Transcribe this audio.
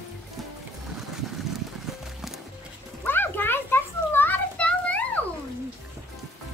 Wow, guys, that's a lot of balloons.